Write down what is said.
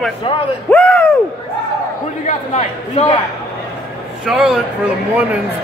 Charlotte. Woo! Who you got tonight? Who you got? Charlotte for the women's.